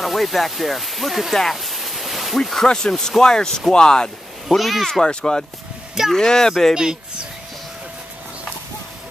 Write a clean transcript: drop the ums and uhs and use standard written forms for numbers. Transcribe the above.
Way back there. Look at that. We crush him, Squire Squad. What do we do, Squire Squad? Yeah, baby.